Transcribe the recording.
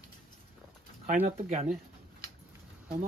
Kaynattık yani. Ondan